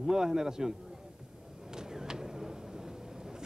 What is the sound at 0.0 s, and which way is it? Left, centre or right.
Speech, centre.